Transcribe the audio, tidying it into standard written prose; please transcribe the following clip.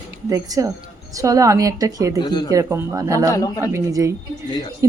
দেখছো? চলো আমি একটা খেয়ে দেখি কিরকম বানালাম আমি নিজেই।